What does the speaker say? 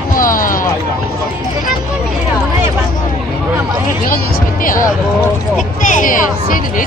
우와. 내가 도대체 몇 대야? 100대. 세, 네.